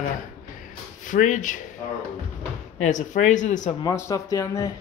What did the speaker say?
Fridge. There's a freezer, there's some of my stuff down there.